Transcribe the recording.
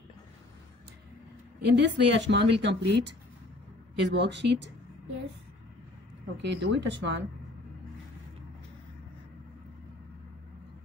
In this way, Ashman will complete his worksheet. Yes. Okay, do it, Ashman.